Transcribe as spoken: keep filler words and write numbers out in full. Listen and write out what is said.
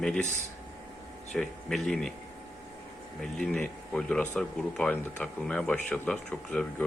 Melis şey Mellini Mellini Coleduraslar grup halinde takılmaya başladılar. Çok güzel bir